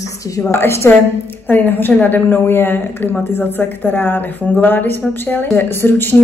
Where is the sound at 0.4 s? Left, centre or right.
Left.